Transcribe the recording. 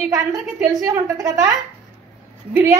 మీకు అందరికీ తెలిసే ఉంటుంది కదా, బిర్యానీ.